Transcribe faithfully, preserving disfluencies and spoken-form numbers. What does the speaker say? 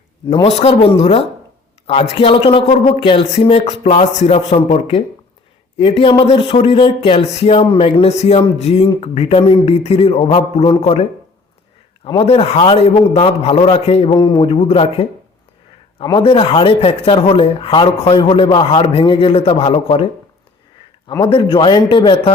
নমস্কার বন্ধুরা, আজকে আলোচনা করব ক্যালসিম্যাক্স প্লাস সিরাপ সম্পর্কে। এটি আমাদের শরীরের calcium, magnesium, zinc, vitamin D থ্রির অভাব পূরণ করে, আমাদের হাড় এবং দাঁত ভালো রাখে এবং মজবুত রাখে। আমাদের হাড়ে ফ্র্যাকচার হলে, হাড় ক্ষয় হলে বা হাড় ভেঙে গেলে তা ভালো করে। আমাদের জয়েন্টে ব্যথা।